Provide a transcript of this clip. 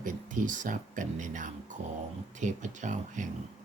เป็นที่ทราบกันในนามของเทพเจ้าแห่ง